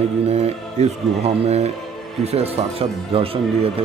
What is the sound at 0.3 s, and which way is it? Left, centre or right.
A man's voice, right.